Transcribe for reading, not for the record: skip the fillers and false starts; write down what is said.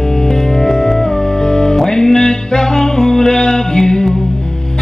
When I thought of you.